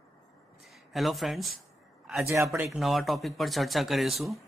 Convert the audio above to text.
Hello friends, આજે આપણે એક નવા ટોપિક પર ચર્ચા કરીશું.